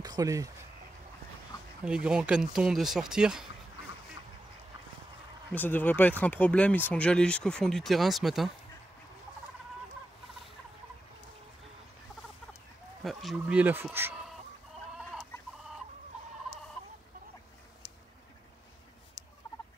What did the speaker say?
Les grands canetons de sortir. Mais ça devrait pas être un problème, ils sont déjà allés jusqu'au fond du terrain ce matin. Ah, j'ai oublié la fourche.